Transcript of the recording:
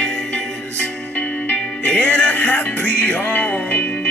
In a happy home.